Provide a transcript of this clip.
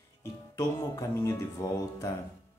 E toma o caminho de volta.